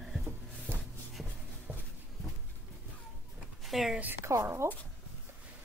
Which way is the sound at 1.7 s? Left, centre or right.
Right.